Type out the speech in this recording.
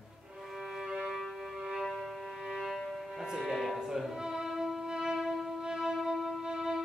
That's it, yeah. So.